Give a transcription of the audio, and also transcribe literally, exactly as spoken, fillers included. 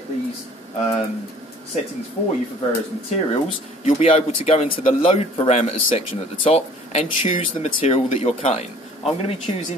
These um, settings for you for various materials, you'll be able to go into the load parameters section at the top and choose the material that you're cutting. I'm gonna be choosing